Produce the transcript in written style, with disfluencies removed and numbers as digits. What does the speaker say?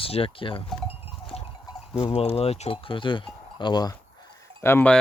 Sıcak ya. Vallahi çok kötü hava. Ben bayağı